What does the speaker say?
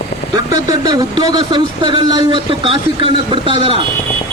ದೊಡ್ಡ ದೊಡ್ಡ ಉದ್ಯೋಗ ಸಂಸ್ಥೆಗಳನ್ನ ಇವತ್ತು ಖಾಸೀಕರಣಕ್ಕೆ ಬಿಡ್ತಾ ಇದಾರ.